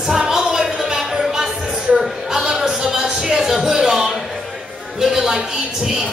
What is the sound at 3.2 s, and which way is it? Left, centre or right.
Music, centre.